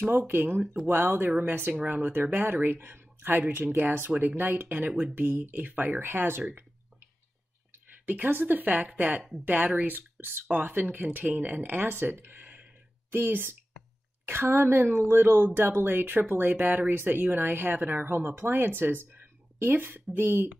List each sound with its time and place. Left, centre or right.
0.1 s speech: right